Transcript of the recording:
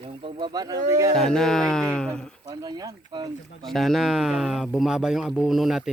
Yung pagbaba ng bigas. Sana Pan lang yan. Sana bumaba yung abono natin.